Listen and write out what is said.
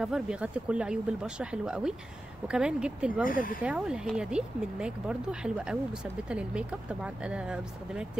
Cover بيغطي كل عيوب البشرة، حلو قوي. وكمان جبت ال powder بتاعه اللي هي دي من ماك، برضو حلوة قوي ومثبته للميك اب، طبعا أنا مستخدماها كتير.